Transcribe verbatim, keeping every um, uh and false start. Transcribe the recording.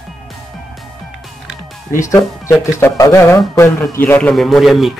Listo, ya que está apagada, pueden retirar la memoria micro.